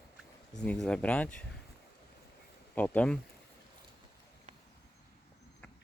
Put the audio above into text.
Z nich zebrać. Potem.